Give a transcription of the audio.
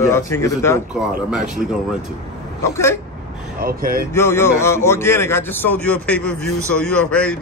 King of the Dot. It's a dope card. I'm actually gonna rent it. Okay. Okay. Yo, Organic, I just sold you a pay-per-view, so you already